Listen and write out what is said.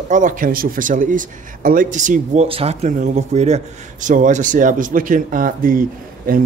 Other council facilities. I like to see what's happening in the local area. So as I say, I was looking at the